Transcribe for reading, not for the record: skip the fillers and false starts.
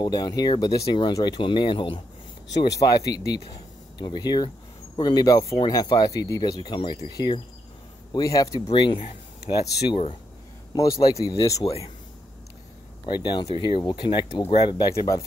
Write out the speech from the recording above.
Down here, but this thing runs right to a manhole. Sewer's 5 feet deep over here. We're going to be about 4.5, 5 feet deep as we come right through here. We have to bring that sewer most likely this way, right down through here. We'll connect, we'll grab it back there by the